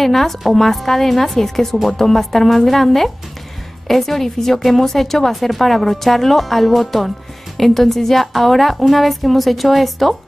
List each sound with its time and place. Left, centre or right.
0.0 s a woman's voice: centre